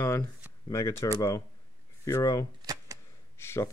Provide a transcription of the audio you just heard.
Mega Turbo, Fearow, Shuffle.